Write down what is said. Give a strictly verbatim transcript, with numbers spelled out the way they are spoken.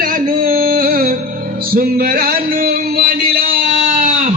सुंबरानु मांडीला.